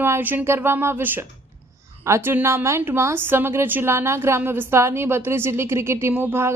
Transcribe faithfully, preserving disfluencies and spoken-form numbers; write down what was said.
આયોજન કરવામાં આવ્યું છે. આ ટુર્નામેન્ટમાં સમગ્ર જિલ્લાના ગ્રામ્ય વિસ્તારની બત્રીસ જેટલી ક્રિકેટ ટીમો ભાગ.